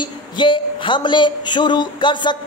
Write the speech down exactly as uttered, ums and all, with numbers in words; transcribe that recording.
ये हमले शुरू कर सकते।